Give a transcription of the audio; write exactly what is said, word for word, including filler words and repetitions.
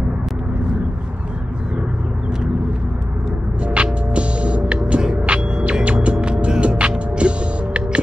Hey, hey, dub, dripping.